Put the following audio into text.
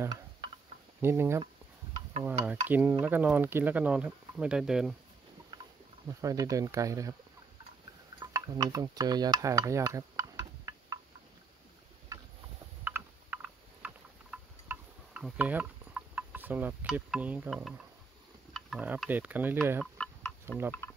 นิดนึงครับ เพราะว่ากินแล้วก็นอนกินแล้วก็นอนครับ ไม่ได้เดิน ไม่ค่อยได้เดินไกลเลยครับ วันนี้ต้องเจอยาถ่ายพยาธิครับ โอเคครับ สำหรับคลิปนี้ก็ มาอัปเดตกันเรื่อยๆครับ สำหรับ